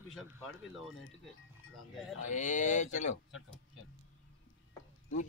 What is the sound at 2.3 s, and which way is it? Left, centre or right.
Speech, centre.